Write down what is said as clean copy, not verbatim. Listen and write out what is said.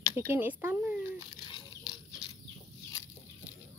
Bikin istana.